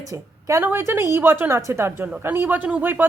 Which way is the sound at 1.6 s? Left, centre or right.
Right.